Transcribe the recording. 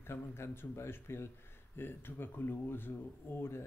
Man kann zum Beispiel Tuberkulose oder